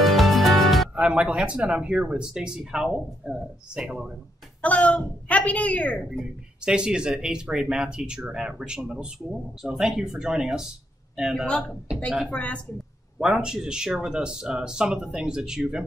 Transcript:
I'm Michael Hansen, and I'm here with Stacy Howell. Say hello to everyone. Hello. Happy New Year. Happy New Year. Stacy is an eighth grade math teacher at Richland Middle School. So thank you for joining us. And you're welcome. Thank you for asking. Why don't you just share with us some of the things that you've